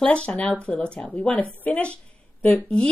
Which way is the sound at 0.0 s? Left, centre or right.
Left.